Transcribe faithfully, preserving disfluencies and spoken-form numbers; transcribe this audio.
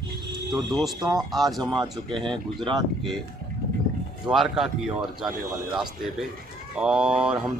तो दोस्तों, आज हम आ चुके हैं गुजरात के द्वारका की ओर जाने वाले रास्ते पे और हम।